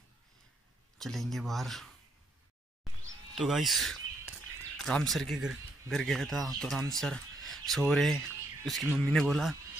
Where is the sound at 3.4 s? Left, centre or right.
Centre.